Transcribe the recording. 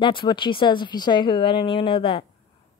That's what she says if you say who. I didn't even know that.